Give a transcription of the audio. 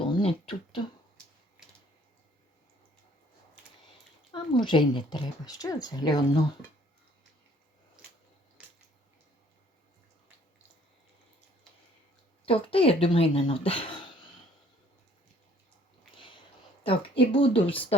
Не тут. А може, й не треба. Ще гляну. Так, та я думаю, не треба. Так, і буду.